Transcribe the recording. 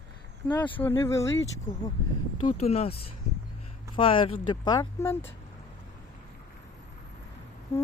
Нашого невеличкого. Тут у нас Fire Department.